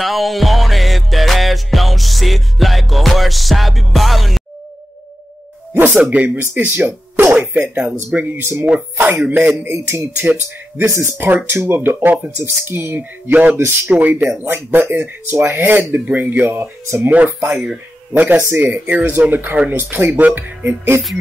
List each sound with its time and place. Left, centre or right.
0.0 s music: centre
5.7 s speech: right
10.9 s speech: right
17.0 s speech: right